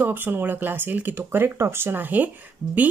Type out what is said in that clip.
Option ओळखला असेल की तो करेक्ट ऑप्शन आहे बी.